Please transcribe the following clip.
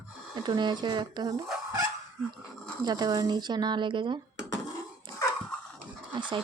একটু নেড়ে চেড়ে রাখতে হবে যাতে করে নিচে না লেগে যায়। আর সাইড।